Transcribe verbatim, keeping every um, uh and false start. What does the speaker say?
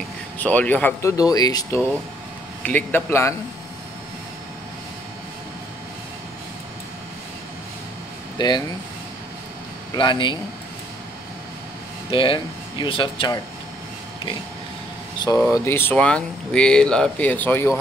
So all you have to do is to click the plan, then planning, then user chart. Okay, so this one will appear. So you